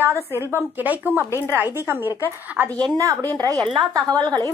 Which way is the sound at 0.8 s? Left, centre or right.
Right.